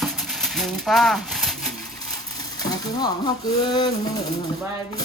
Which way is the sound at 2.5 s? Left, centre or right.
Centre.